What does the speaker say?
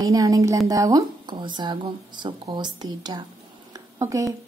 ആണെങ്കിൽ എന്താകും? കോസ് ആകും. So cos theta. Okay.